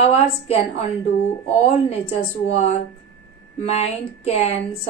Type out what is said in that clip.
Flowers can undo all nature's work. Mind can.